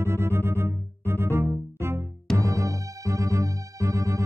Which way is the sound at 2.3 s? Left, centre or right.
Right.